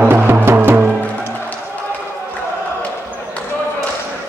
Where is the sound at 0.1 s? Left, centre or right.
Right.